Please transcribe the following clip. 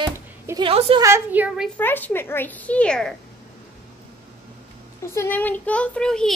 You can also have your refreshment right here. So then when you go through here,